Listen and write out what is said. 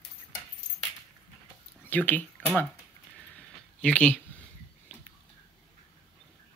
Yuki, come on. Yuki.